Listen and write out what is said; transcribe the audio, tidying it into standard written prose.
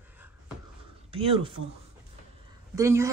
Beautiful. Then you